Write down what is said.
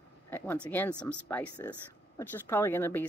Once again, some spices, which is probably going to be